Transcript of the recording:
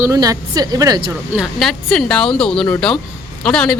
Nuts ഇവിടെ വെച്ചോളൂ, nuts ഉണ്ടാവും തോന്നുന്നു കേട്ടോ. അതാണ്.